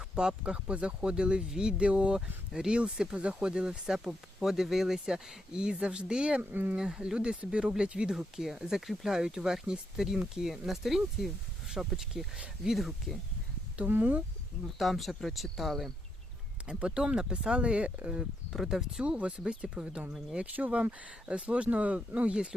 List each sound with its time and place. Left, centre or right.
0.2 s speech: right
1.9 s speech: right
2.1 s speech: centre
6.5 s speech: right
6.7 s speech: right
8.4 s speech: centre
13.8 s speech: right
14.8 s speech: centre
16.6 s speech: right
18.5 s speech: centre
19.0 s speech: right